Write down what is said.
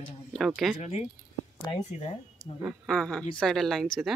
Okay. ಇದರಲ್ಲಿ lines ಇದೆ ನೋಡಿ. ಹಾಂ ಹಾಂ ಸೈಡಲ್ಲಿ ಲೈನ್ಸ್ ಇದೆ.